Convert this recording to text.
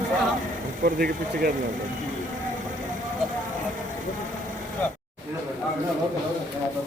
ऊपर देखे पीछे क्या।